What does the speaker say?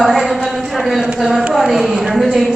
1500 నుంచి 2000 మొక్కల వరకు అది రెండు చేయించారు.